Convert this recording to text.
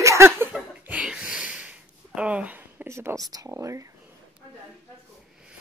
Oh, Isabel's taller. I'm done. That's cool.